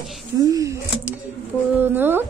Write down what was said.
Bunu.